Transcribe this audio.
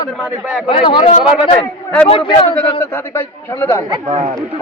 মানিক ভাই এখন সবার মাঝে এই মুরব্বী সাদিক ভাই সামনে যান।